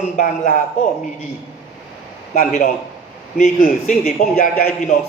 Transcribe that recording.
บางลาก็มีดี นั่นพี่น้อง นี่คือสิ่งที่ผมอยากจะให้พี่น้อง